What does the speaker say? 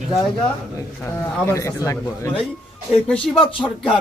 জায়গা আমার কাছে। এই ফেসিবাদ সরকার।